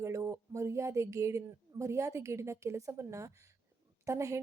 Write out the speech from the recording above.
ಮರ್ಯಾದೆಗೇಡಿನ ಕೆಲಸವನ್ನು ತನ್ನ.